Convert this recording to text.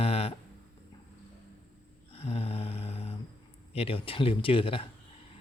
เดี๋ยวลืมจื้อซะละ